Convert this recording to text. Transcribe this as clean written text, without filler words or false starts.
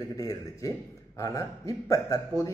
இருந்துச்சு. ஆனால் இப்போ தற்போதைய